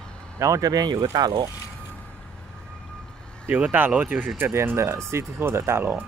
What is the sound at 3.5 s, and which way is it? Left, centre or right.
Speech, right.